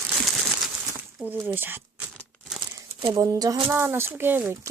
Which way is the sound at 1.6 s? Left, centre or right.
Right.